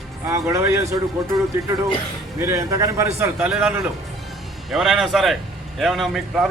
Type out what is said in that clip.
గొడవ చేసుడు, కొట్టుడు, తిట్టుడు మీరు ఎంతకని భరిస్తారు? తల్లిదండ్రులు ఎవరైనా సరే ఏమైనా మీకు ప్రాబ్లం.